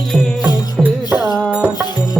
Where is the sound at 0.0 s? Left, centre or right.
Centre.